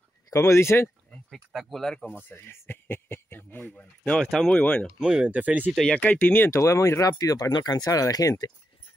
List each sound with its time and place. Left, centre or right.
0.3 s speech: left
1.5 s speech: centre
2.0 s speech: left
4.2 s speech: centre
4.5 s speech: centre
4.8 s speech: centre
5.9 s speech: left
6.6 s speech: left
7.8 s speech: left